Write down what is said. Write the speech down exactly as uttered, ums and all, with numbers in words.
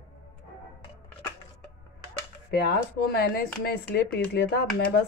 प्याज को मैंने इसमें इसलिए पीस लिया था, अब मैं बस।